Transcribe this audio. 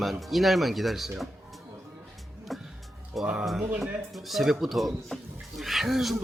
이날만 기다렸어요. 와, 새벽부터 한숨도.